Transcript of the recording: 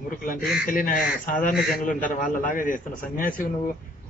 మూర్ఖులు అంటే ఏం తెలియని సాధారణ జనులు ఉంటారు, వాళ్ళలాగా చేస్తున్నావు. సన్యాసి నువ్వు.